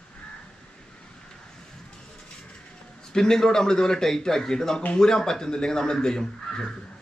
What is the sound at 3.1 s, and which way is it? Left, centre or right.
Speech, centre.